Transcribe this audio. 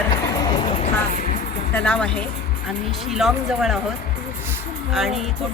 मोठा तलाव आहे. आम्ही शिलाँगजवळ आहोत आणि.